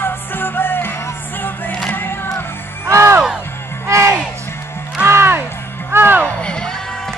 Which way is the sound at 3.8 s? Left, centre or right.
Right.